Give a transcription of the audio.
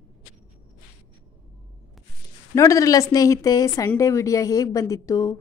ನೋಡಿದ್ರಲ್ಲ ಸ್ನೇಹಿತರೆ, Sunday video ಹೇಗೆ ಬಂದಿತ್ತು?